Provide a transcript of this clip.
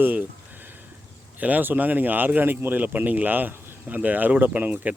எல்லோரும் சொன்னாங்க, நீங்கள் ஆர்கானிக் முறையில் பண்ணீங்களா அந்த அறுவடை பண்ணவங்க.